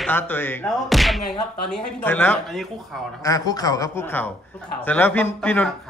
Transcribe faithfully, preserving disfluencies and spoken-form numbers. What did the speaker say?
ตาร์ทตัวเอง แล้วทำไงครับ ตอนนี้ให้พี่นนท์ เสร็จแล้ว อันนี้คุกเข่านะครับ อ่าคุกเข่าครับคุกเข่า คุกเข่า เสร็จแล้วพี่พี่นนท์